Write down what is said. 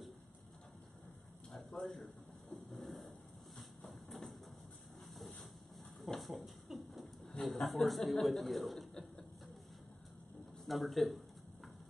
My pleasure. May the force be with you. Number two.